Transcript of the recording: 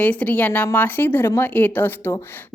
स्त्रियांना मासिक धर्म येत असतो.